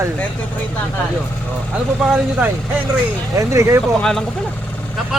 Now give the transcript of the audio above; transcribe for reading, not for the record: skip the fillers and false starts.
33 Takal. Oh. Ano po pangalan niyo, Tay? Henry. Henry, kayo po. Pangalan ko pala.